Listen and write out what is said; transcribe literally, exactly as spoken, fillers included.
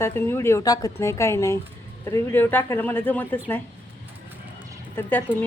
तुम्ही व्हिडिओ टाकत नाही, काही नाही. तर व्हिडिओ टाकायला मला जमतच नाही, तर त्या तुम्ही.